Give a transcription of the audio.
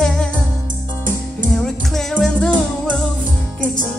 Very clear in the roof, gets.